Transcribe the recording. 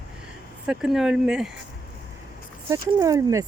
Sakın ölme. Sakın ölme.